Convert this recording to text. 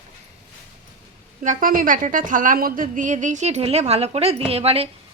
দেখো আমি ব্যাটারটা থালার মধ্যে দিয়ে দিয়েছি ঢেলে ভালো করে দিয়ে এবারে।